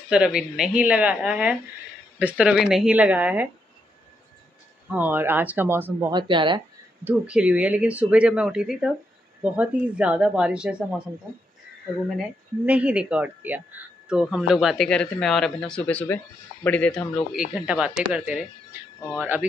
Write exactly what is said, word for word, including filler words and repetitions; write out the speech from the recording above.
बिस्तर अभी नहीं लगाया है, बिस्तर अभी नहीं लगाया है। और आज का मौसम बहुत प्यारा है, धूप खिली हुई है। लेकिन सुबह जब मैं उठी थी तब बहुत ही ज़्यादा बारिश जैसा मौसम था और वो मैंने नहीं रिकॉर्ड किया। तो हम लोग बातें कर रहे थे, मैं और अभिनव, सुबह सुबह बड़ी देर तक हम लोग एक घंटा बातें करते रहे। और अभी।